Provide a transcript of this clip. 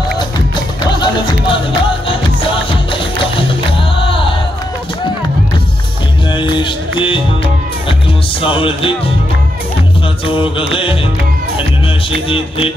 Inna-yi jeddi, ak nṣṣa weldi, nfa tugḍi, ḥen maci tiddi.